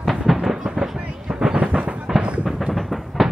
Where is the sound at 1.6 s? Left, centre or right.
Right.